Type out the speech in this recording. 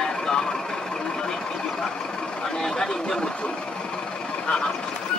તો આવવાનું નહીં થઈ ગયું અને ગાડી જેમ જ છું. હા હા.